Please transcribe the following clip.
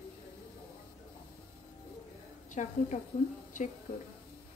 चाकू टाकून चेक करू.